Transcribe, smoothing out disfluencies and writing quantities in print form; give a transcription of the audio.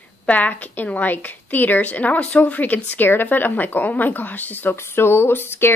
back in like theaters, and I was so freaking scared of it. I'm like, oh my gosh, this looks so scary.